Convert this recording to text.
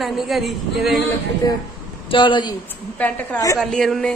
नानी घर ही, ये देख सकते हो। चलो जी, पैंट खराब कर ली अरुण ने।